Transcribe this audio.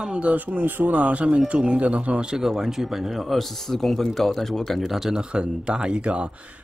他们的说明书呢，上面注明的呢说这个玩具本身有24公分高，但是我感觉它真的很大一个啊。